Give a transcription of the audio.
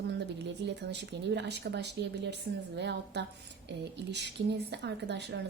Birileriyle tanışıp yeni bir aşka başlayabilirsiniz veyahut da ilişkinizde arkadaşlarınız